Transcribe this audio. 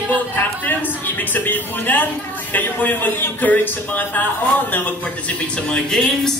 Captains, ibig sabihin po niyan, kayo po yung mag-encourage sa mga tao na mag-participate sa mga games.